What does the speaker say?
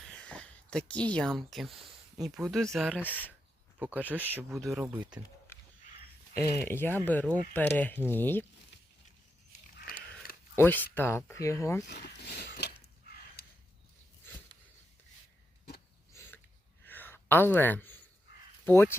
Такі ямки. І буду зараз покажу, що буду робити. Я беру перегній. Ось так його. Але потім.